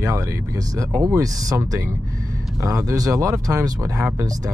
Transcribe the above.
Reality, because there's always something. There's a lot of times what happens that